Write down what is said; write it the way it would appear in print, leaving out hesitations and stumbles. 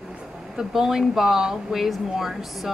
The bowling ball weighs more, so